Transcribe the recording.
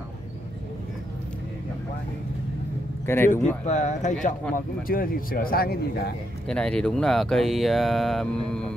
Cái này đúng kịp thay chậu mà cũng chưa thì sửa sang cái gì cả. Cái này thì đúng là cây.